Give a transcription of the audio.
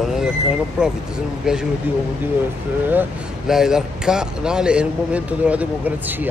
Del canale non profit, se non mi piace lo dico, live dal canale è un momento della democrazia.